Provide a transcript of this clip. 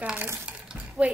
Guys, wait.